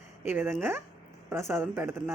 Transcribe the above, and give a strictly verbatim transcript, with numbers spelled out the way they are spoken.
ఈ విధంగా ప్రసాదం పెడుతున్నాను.